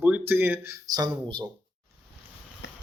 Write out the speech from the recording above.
Бити санвузол.